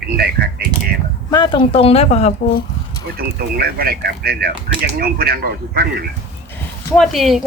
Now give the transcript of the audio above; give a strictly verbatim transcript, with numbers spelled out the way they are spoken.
เป็นได้คักได้แน่แบบ มาตรงๆได้ป่ะคะปู่ โอ้ยตรงๆเลยบ่ได้กลับเลยแล้วคือยังโยมผู้นั้นบอกสู่ฟังอยู่ล่ะ งวดที่